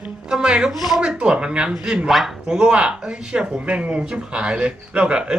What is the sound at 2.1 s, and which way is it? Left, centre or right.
Speech, centre.